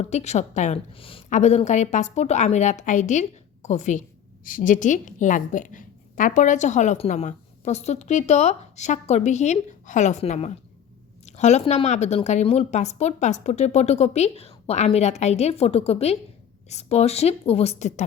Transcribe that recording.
কর্তৃক সত্যায়ন। আবেদনকারীর পাসপোর্ট ও আমিরাত আইডির কপি যেটি লাগবে। তারপর রয়েছে হলফনামা, প্রস্তুতকৃত স্বাক্ষরবিহীন হলফনামা। হলফনামা আবেদনকারীর মূল পাসপোর্ট, পাসপোর্টের ফটোকপি ও আমিরাত আইডির ফটোকপি স্পর্শিপ উপস্থিত।